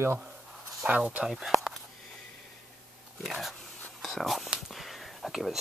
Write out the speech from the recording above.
Wheel, paddle type. Yeah, so I'll give it.